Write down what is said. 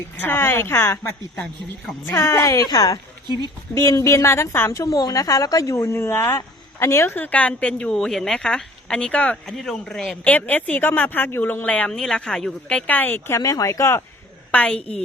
ใช่ค่ะ มาติดตามชีวิตของแม่ ใช่ค่ะ ชีวิต บินมาตั้ง3 ชั่วโมงนะคะ แล้วก็อยู่เหนือ อันนี้ก็คือการเป็นอยู่เห็นไหมคะ อันนี้ก็ อันนี้โรงแรม FSC ก็มาพักอยู่โรงแรมนี่แหละค่ะ อยู่ใกล้ๆแคมป์แม่หอยก็ไปอีก